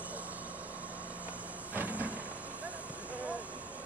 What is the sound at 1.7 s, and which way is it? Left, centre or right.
Vehicle, centre.